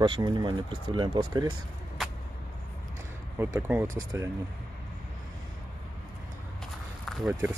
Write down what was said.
Вашему вниманию представляем плоскорез. Вот в таком вот состоянии. Давайте